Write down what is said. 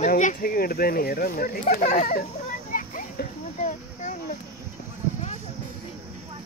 उठ्छ कि उठ्दैन हेर न।